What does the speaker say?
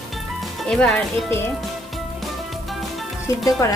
এবার এতে সিদ্ধ করা।